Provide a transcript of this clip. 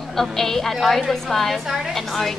Of A at r equals 5 and r.